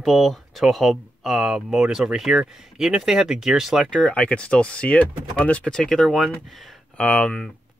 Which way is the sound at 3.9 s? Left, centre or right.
Centre.